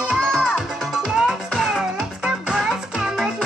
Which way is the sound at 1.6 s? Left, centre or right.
Centre.